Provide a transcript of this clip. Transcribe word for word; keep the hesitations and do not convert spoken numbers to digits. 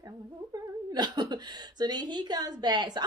I'm like, okay, you know. So then he comes back. So